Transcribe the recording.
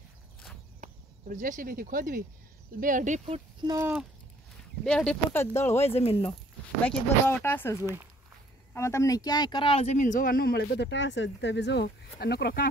જેસીબીથી ખોદવી 2-2.5 ફૂટનો, 2-2.5 ફૂટ જ દળ હોય જમીનનો, બાકી બધો આવો ટાસ જ હોય. આમાં તમને ક્યાંય કરાળ જમીન જોવા ન મળે, બધો ટાસ જ. તમે જો આ નકરો કાં.